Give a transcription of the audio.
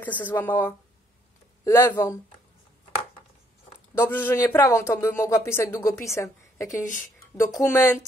Se złamała. Lewą. Dobrze, że nie prawą, to by mogła pisać długopisem. Jakiś dokument.